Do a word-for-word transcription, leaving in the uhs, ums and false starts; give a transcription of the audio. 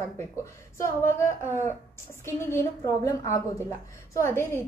ಆಗಬೇಕು. ಸೊ ಆವಾಗ ಸ್ಕಿನ್ನಿಗೆ ಏನು ಪ್ರಾಬ್ಲಮ್ ಆಗೋದಿಲ್ಲ. ಸೊ ಅದೇ ರೀತಿ.